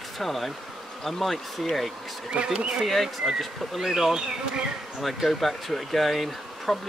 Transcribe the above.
Time I might see eggs. If I didn't see eggs, I'd just put the lid on and I'd go back to it again, probably.